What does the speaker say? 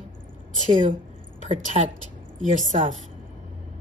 To protect yourself.